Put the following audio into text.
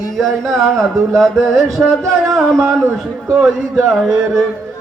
আইনা দুলা দে সাজায়া মানুষ কই যায় রে।